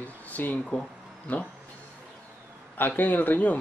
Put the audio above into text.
5, ¿no? Acá en el riñón.